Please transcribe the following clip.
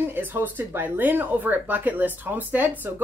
Is hosted by Lynn over at Bucketlist Homestead. So go